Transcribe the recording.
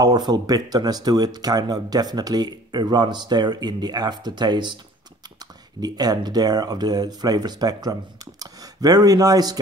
Powerful bitterness to it, kind of definitely runs there in the aftertaste, in the end there of the flavor spectrum. Very nice,